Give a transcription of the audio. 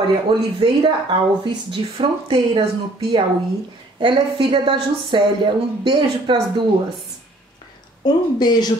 Oliveira Alves, de Fronteiras, no Piauí. Ela é filha da Juscelia. Um beijo para as duas. Um beijo.